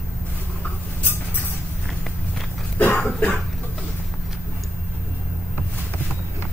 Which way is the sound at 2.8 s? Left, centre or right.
Left.